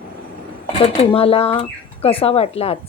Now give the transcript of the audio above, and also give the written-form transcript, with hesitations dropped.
तर तुम्हाला कसा वाटला?